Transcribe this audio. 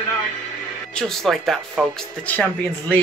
Just like that, folks, the Champions League.